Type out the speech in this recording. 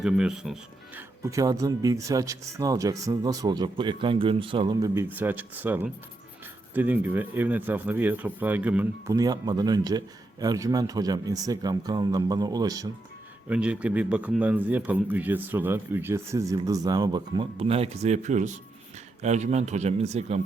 Gömüyorsunuz. Bu kağıdın bilgisayar çıktısını alacaksınız. Nasıl olacak bu? Ekran görüntüsü alın ve bilgisayar çıktısı alın. Dediğim gibi evin etrafında bir yere toprağa gömün. Bunu yapmadan önce Ercüment Hocam Instagram kanalından bana ulaşın. Öncelikle bir bakımlarınızı yapalım ücretsiz olarak. Ücretsiz yıldızname bakımı. Bunu herkese yapıyoruz. Ercüment Hocam Instagram.